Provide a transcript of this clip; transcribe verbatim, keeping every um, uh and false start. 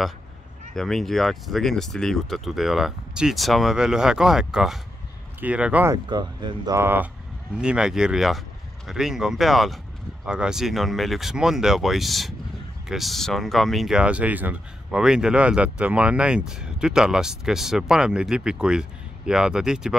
Ja mingi aeg teda kindlasti liigutatud ei ole. Siit saame veel ühe kaheka, kiire kaheka enda nimekirja. Ring on peal, aga siin on meil üks Mondeo poiss, kes on ka mingi aja seisnud. Ma võin teile öelda, et ma olen näinud tütarlast, kes paneb neid lipikuid ja ta tihtipeale.